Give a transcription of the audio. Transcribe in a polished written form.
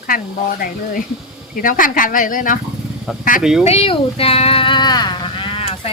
คัญบ่ได้เลย ที่สำคัญขาดบ่ได้เลยเนาะ ผักติ้ว ผักติ้วจ้า อ้าวใส่